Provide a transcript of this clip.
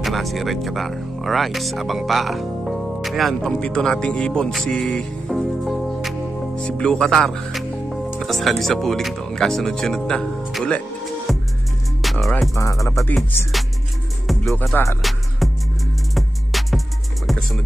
Na si Red Qatar. Alright, abang pa. Ayan, pampito nating ibon si Blue Qatar. Nakasali sa puling to. Ang kasunod-sunod na. Uli. Alright, mga kalapatids. Blue Qatar. Magkasunod.